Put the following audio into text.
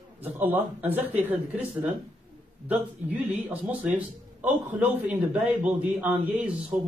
Zegt Allah, en zegt tegen de christenen dat jullie als moslims ook geloven in de Bijbel die aan Jezus.